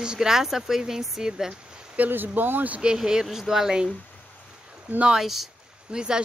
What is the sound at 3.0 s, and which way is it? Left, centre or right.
Speech, centre.